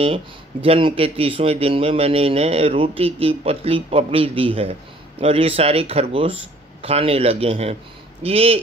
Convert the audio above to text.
जन्म के 30वें दिन में मैंने इन्हें रोटी की पतली पपड़ी दी है और ये सारे खरगोश खाने लगे हैं। ये।